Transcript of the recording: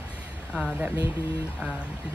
That may be